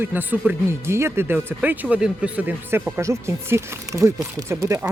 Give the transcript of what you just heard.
На супердні діяти, де оце печиво 1+1, все покажу в кінці випуску. Це буде.